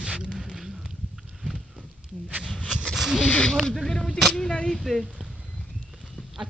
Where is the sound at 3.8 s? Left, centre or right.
Left.